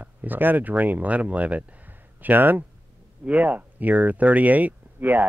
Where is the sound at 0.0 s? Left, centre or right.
Right.